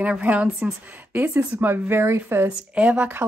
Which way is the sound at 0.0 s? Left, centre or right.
Centre.